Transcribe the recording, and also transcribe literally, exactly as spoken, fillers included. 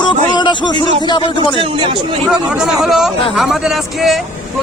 পুরো ঘটনাটা শুরু শুরু থেকে আবার একটু বলেন। পুরো ঘটনা হলো, আমাদের আজকে।